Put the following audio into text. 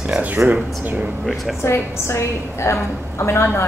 Yeah, it's true. It's true. Works out. So I mean, I know.